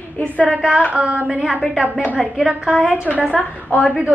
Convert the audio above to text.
इस तरह का मैंने यहाँ पे टब में भर के रखा है छोटा सा, और भी दो।